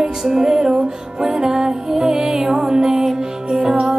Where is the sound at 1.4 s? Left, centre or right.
Centre.